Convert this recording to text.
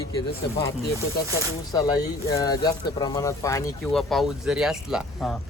ठीक आहे, जसं भात येतो तसाच ऊसालाही जास्त प्रमाणात पाणी किंवा पाऊस जरी असला.